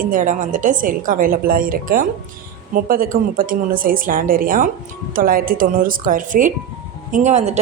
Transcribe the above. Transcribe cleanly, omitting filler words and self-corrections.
இந்த இடம் வந்துட்டு சேலுக்கு அவைலபிளாக இருக்குது. 30க்கு 33 size land area, 990 square feet. இங்கே வந்துட்டு.